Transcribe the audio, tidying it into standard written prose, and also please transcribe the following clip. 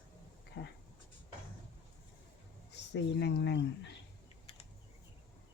ค่ะ 411